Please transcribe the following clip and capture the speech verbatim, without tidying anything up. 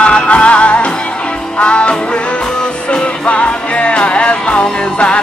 I, I will survive, yeah, as long as I.